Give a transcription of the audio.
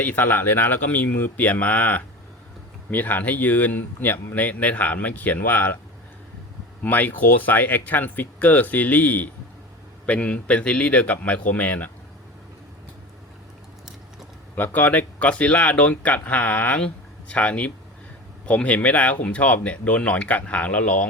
อิสระเลยนะ แล้วก็มีมือเปลี่ยนมา มีฐานให้ยืน เนี่ยในฐานมันเขียนว่า Micro Size Action Figure Series เป็นซีรีส์เดียวกับ Microman อะ แล้วก็ได้ก็อดซิลล่าโดนกัดหาง ฉากนี้ ผมเห็นไม่ได้ครับผมชอบเนี่ย โดนหนอนกัดหางแล้วร้อง